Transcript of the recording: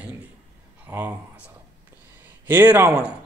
हाँ साहब। हे रावण,